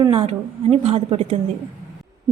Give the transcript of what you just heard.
అని బాధపడుతుంది.